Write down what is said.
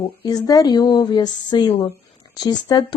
і здоров'я, силу, чистоту.